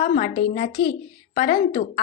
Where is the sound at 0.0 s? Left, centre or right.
Left.